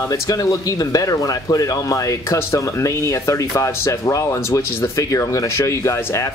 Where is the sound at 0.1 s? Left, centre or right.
Left.